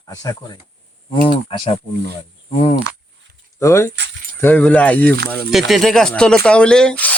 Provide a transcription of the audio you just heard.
আশা করে। আশা পূর্ণ আর কি। তই? তই বলে আইয়ে মানে। তে তেতে গাছ তলে তাহলে।